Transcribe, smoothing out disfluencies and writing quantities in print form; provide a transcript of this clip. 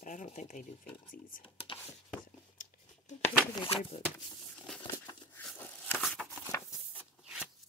But I don't think they do fancies. So, just a regular book.